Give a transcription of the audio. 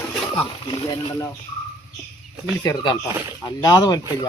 ആ, ഇതിൽ ചേനുണ്ടല്ലോ. ഇതിൽ ചെറുതാണ് കേട്ടോ, അല്ലാതെ വലിപ്പമില്ല.